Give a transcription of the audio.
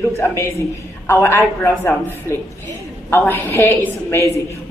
Looks amazing. Our eyebrows are on fleek. Our hair is amazing.